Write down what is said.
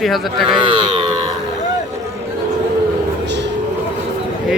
হাজার টাকায় বিক্রি করতেছে। এই।